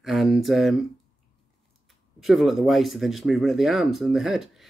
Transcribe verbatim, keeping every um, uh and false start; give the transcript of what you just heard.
And um, swivel at the waist, and then just movement of the arms and the head.